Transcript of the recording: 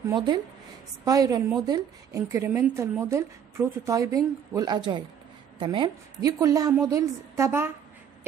Model، spiral model، incremental model، prototyping وال agile. تمام، دي كلها models تبع.